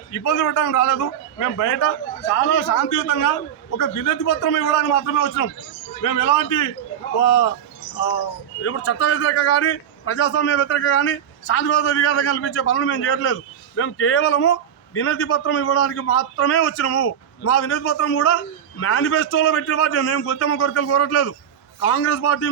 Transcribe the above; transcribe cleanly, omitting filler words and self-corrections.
ఇబ్బంది పెట్టడానికి రాలేదు. మేము బయట చాలా శాంతియుతంగా ఒక వినతి పత్రం ఇవ్వడానికి మాత్రమే వచ్చినాం. మేము ఎలాంటి ఇప్పుడు చట్ట వ్యతిరేక కానీ, ప్రజాస్వామ్య వ్యతిరేక కానీ, శాంతి భద్రత విఘాతం కల్పించే పనులు మేము చేయట్లేదు. మేము కేవలము వినతి పత్రం ఇవ్వడానికి మాత్రమే వచ్చినాము. మా వినతి పత్రం కూడా మేనిఫెస్టోలో పెట్టిన పార్టీ. మేము గొంతెమ్మ కోరికలు కోరట్లేదు. కాంగ్రెస్ పార్టీ.